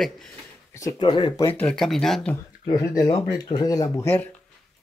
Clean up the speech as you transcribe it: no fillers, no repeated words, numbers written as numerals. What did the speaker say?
Este closet se puede entrar caminando. El closet del hombre, el closet de la mujer.